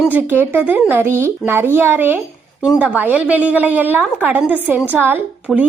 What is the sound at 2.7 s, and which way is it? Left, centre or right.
A child's voice, centre.